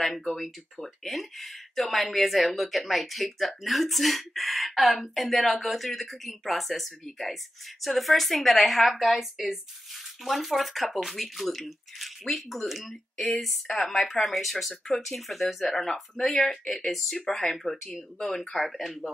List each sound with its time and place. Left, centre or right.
0.0 s speech: centre
18.6 s speech: centre